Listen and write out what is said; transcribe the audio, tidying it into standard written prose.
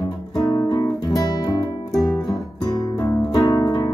(no speech)